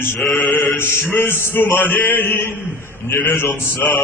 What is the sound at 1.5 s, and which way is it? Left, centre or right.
Mantra, left.